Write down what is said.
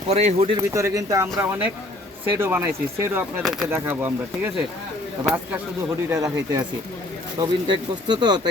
পরে এই হুডির ভিতরে কিন্তু আমরা অনেক সেটও বানাইছি, সেটও আপনাদেরকে দেখাবো আমরা, ঠিক আছে? তবে আজকে শুধু হুডিটা দেখাইতে আছি, সব ইনটেক বস্তু তো তাই।